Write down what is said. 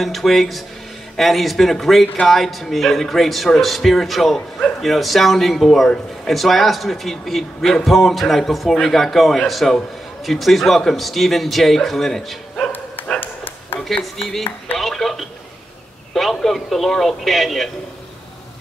Twigs, and he's been a great guide to me and a great sort of spiritual, sounding board. And so I asked him if he'd read a poem tonight before we got going. So if you'd please welcome Stephen J. Kalinich. Okay, Stevie. Welcome to Laurel Canyon.